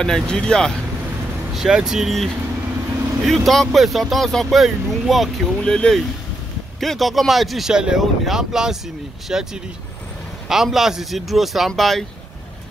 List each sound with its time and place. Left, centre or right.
0.0 s speech: centre
1.5 s speech: centre
3.3 s speech: centre
5.6 s speech: centre
6.8 s speech: centre
10.5 s speech: centre